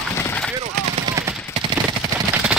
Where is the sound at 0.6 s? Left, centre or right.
Centre.